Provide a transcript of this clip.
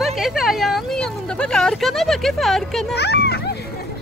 Bak Efe ayağının yanında. Bak arkana bak Efe, arkana.